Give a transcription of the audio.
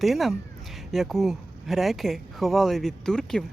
Яку греки ховали від турків.